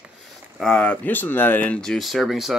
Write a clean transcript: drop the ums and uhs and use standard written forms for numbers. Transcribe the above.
Here's something that I didn't do. Serving size.